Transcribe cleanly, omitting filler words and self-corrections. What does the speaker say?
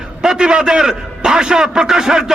প্রতিবাদের ভাষা প্রকাশের।